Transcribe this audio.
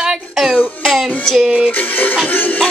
Like OMG.